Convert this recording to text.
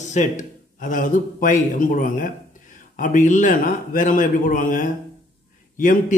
Set, அதாவது by அப்படின்னு போடுவாங்க. அப்படி இல்லைன்னா வேறு மாதிரி எப்படி போடுவாங்க? எம்டி.